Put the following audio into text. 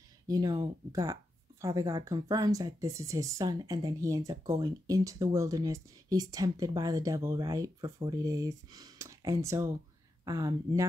You know, Father God confirms that this is his son, and then he ends up going into the wilderness. He's tempted by the devil, right, for 40 days. And so now